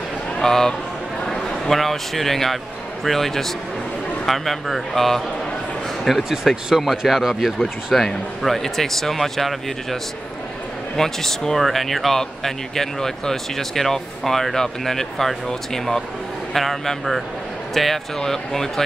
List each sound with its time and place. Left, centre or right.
0.4 s a man's voice: centre
11.0 s speech: centre